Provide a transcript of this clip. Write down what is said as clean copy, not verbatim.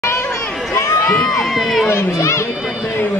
Jake and Bailey. Jake and Bailey.